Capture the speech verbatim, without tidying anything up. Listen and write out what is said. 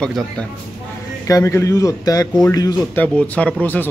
पक जाता है। केमिकल यूज़ होता है, कोल्ड यूज़ होता है, बहुत सारा प्रोसेस।